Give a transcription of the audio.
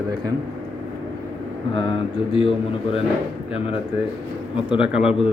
দেখেন, যদিও মনে করেন ক্যামেরাতে অতটা কালার বোঝা।